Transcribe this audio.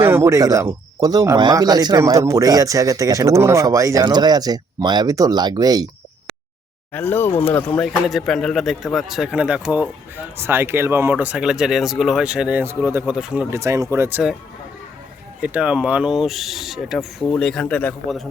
প্রেমে পড়ে গেলাম। কত মায়াবী আর মা কালীর প্রেম তো লাগছে না মায়ের মুখটা? পড়েই আছে আগে থেকে, সেটা তোমরা এতগুলো মা এক সবাই জানো। জায়গায় আছে, মায়াবী তো লাগবেই। হ্যালো বন্ধুরা, তোমরা এখানে যে প্যান্ডেলটা দেখতে পাচ্ছ, এখানে দেখো সাইকেল বা মোটর সাইকেলের যে রেঞ্জগুলো হয় সেই রেঞ্জগুলোতে কত সুন্দর ডিজাইন করেছে। এটা মানুষ, এটা ফুল, এখানটায় দেখো কত সুন্দর।